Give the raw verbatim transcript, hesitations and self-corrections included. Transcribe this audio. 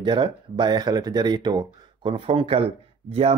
Jara bàyyi xel te jara yittewoo. Kon fonkal jaam.